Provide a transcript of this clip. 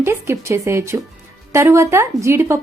Skip చేసేయచ్చు. తరువాత జీడిపప్పు.